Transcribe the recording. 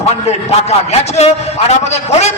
ফান্ডের টাকা গেছে আর আমাদের গরিব।